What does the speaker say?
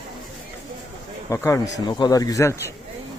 Bakar mısın? O kadar güzel ki.